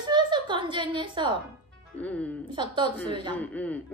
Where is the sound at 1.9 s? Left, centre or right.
Centre.